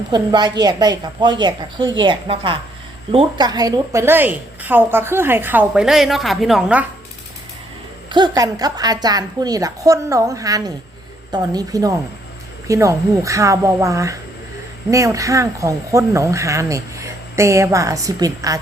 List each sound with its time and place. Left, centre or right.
0.1 s a woman's voice: centre
8.1 s speech: centre